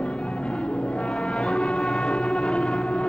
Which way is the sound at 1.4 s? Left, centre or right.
Left.